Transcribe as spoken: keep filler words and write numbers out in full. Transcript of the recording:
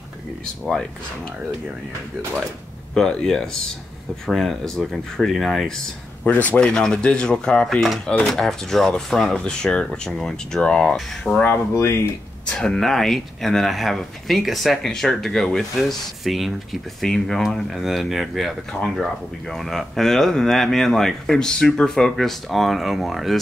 I'll give you some light because I'm not really giving you a good light. But yes, the print is looking pretty nice. We're just waiting on the digital copy. Other, I have to draw the front of the shirt, which I'm going to draw probably tonight. And then I have, I think, a second shirt to go with this. Themed, keep a theme going. And then, yeah, yeah, the Kong drop will be going up. And then other than that, man, like, I'm super focused on Omar. This